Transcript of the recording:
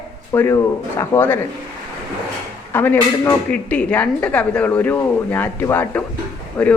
ഒരു സഹോദരൻ, അവൻ എവിടുന്നോ കിട്ടി രണ്ട് കവിതകൾ, ഒരു ഞാറ്റുപാട്ടും ഒരു.